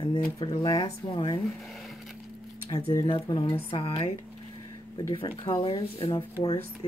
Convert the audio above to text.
And then for the last one, I did another one on the side with different colors. And of course,